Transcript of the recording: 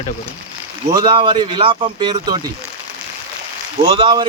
గోదావరి విలాపం పేరుతోటి గోదావరి.